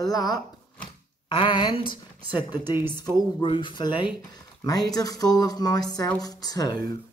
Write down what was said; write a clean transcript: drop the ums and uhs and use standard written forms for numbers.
Up, and, said the Deezful ruefully, made a fool of myself too.